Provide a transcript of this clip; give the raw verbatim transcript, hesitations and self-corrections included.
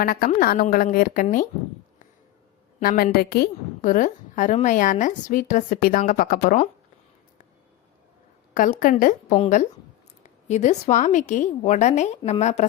வணக்கம், நான் உங்கள் அங்கயற்கண்ணி. நம்ம இன்றைக்கு ஒரு அருமையான ஸ்வீட் ரெசிபி தாங்க பார்க்க போகிறோம். கல்கண்டு பொங்கல். இது சுவாமிக்கு உடனே நம்ம.